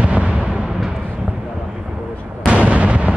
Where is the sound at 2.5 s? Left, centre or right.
Right.